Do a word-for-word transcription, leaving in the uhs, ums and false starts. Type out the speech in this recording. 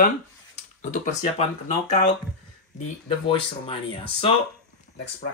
Untuk persiapan ke knockout di The Voice Romania. So, let's practice.